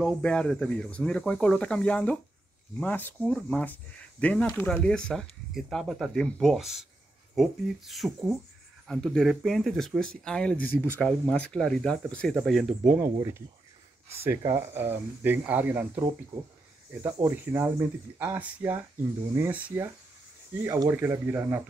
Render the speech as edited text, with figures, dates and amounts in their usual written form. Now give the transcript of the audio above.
Blou berde ta bira. Boso mira kon e koló ta kambiando? Mas skur, mas. Den naturalesa e tabata den bos, hopi suku. Anto de repente despues di aña el a disidi buska algu mas klaridat, ta p'esei e ta bayendo bon awor aki, seka den areanan trópiko. E ta originalmente di Asia, Indonesia, i awor ke el a bira.